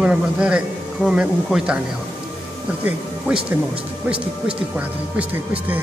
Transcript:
Guardare come un coetaneo, perché queste mostre, questi quadri, queste